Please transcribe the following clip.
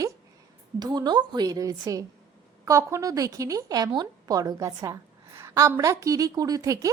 ধুনো হয়ে রয়েছে। কখনো দেখিনি এমন পরগাছা। আমরা কিরিকুড়ি থেকে।